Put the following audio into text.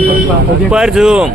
ऊपर झूम.